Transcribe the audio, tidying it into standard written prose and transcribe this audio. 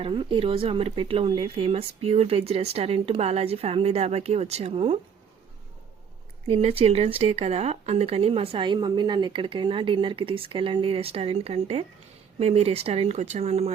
ఈరోజు అమీర్పేటలో ఉండే famous pure veg restaurant Balaji family దాబాకి వచ్చాము. నిన్న చిల్డ్రన్స్ డే కదా, అందుకని మా సాయి మమ్మీ నన్ను ఎక్కడికైనా డిన్నర్కి తీసుకెళ్ళండి రెస్టారెంట్ కంటే మేము ఈ రెస్టారెంట్కి వచ్చామన్నమాట.